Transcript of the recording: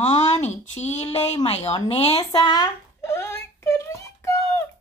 Y chile y mayonesa. ¡Ay, qué rico!